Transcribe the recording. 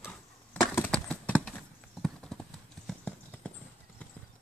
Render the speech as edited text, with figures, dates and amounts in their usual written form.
(no speech)